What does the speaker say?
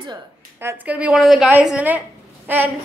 That's gonna be one of the guys in it. And